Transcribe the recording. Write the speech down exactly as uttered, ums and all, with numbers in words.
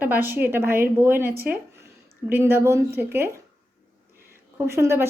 বাঁশি, এটা ভাইয়ের বউ এনেছে বৃন্দাবন থেকে, খুব সুন্দর বাঁশি।